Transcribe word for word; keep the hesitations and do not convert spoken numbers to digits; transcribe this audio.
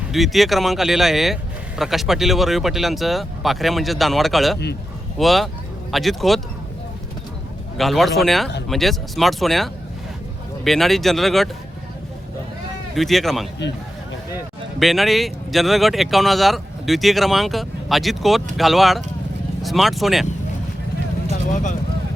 द्वितीय क्रमांक आलेला आहे प्रकाश पाटील व रवी पाटील यांचं पाखऱ्या म्हणजेच दानवाड काळं व अजित खोत घालवाड सोन्या म्हणजेच स्मार्ट सोन्या, बेनाडी जनरल गट द्वितीय क्रमांक. बेनाडी जनरल गट एकावन्न हजार, द्वितीय क्रमांक अजित खोत घालवाड स्मार्ट सोन्या.